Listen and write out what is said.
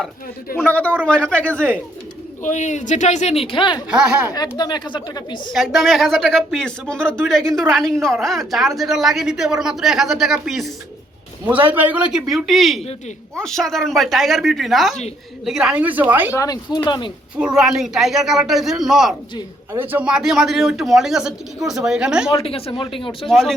কোনটা কত করে ভাই না প্যাকেজে? ওই যেটাই যে নিক, হ্যাঁ। হ্যাঁ হ্যাঁ একদম 1000 টাকা পিস। একদম 1000 টাকা পিস। বন্ধুরা, দুইটাই কিন্তু রানিং নর, হ্যাঁ, যার যেটা লাগে নিতে পারো, মাত্র 1000 টাকা পিস। মুজাহিদ ভাই, এগুলো কি বিউটি? বিউটি। অসাধারণ ভাই, টাইগার বিউটি না? জি। দেখি রানিং হয়েছে ভাই? Running, full running. Full running. Tiger কালারটা হচ্ছে নর। জি। আর হচ্ছে মাদি, মাদি একটু মল্টিং আছে, কি করছে ভাই এখানে? মল্টিং আছে, মল্টিং উঠছে। মল্টিং।